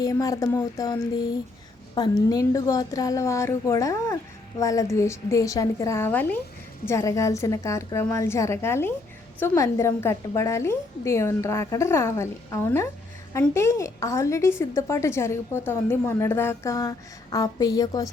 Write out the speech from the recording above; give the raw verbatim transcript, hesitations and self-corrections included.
ఏమర్థమవుతోంది? పన్నెండు గోత్రాల వారు కూడా వాళ్ళ ద్వేష దేశానికి రావాలి, జరగాల్సిన కార్యక్రమాలు జరగాలి, సో మందిరం కట్టబడాలి, దేవుని రాకడ రావాలి. అవునా? అంటే ఆల్రెడీ సిద్ధపాటు జరిగిపోతూ ఉంది. మొన్నటిదాకా ఆ పెయ్య కోసం.